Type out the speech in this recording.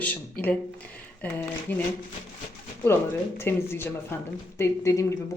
İle yine buraları temizleyeceğim efendim. Dediğim gibi bu